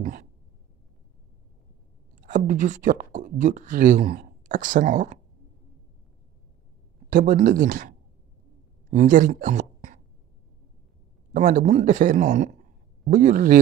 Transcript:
Mi Abdou Diouf jot ko, jot réew mi ak Senghor, te ba nëgëni njariñ amut. Dama ne bu ñu defee noonu ba jot réew.